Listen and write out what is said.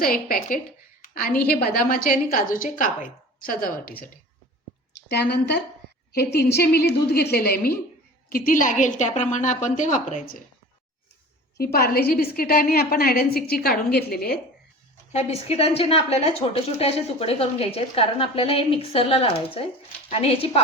एक पॅकेट आणि हे बदामाचे आणि काजूचे काप आहेत सजावटीसाठी. त्यानंतर हे 300 मिली दूध घेतलेलं आहे मी, किती लागेल त्याप्रमाणे आपण ते वापरायचं. ही पार्लेजी बिस्किटांनी आपण हाईड अँड सीकची काढून घेतलेली आहेत. ह्या बिस्किटांचे ना आपल्याला छोटे छोटे असे तुकडे करून घ्यायचे आहेत, कारण आपल्याला हे मिक्सरला लावायचं आहे आणि ह्याची.